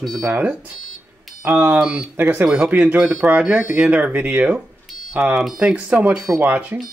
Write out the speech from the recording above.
About it. Like I said, we hope you enjoyed the project and our video. Thanks so much for watching.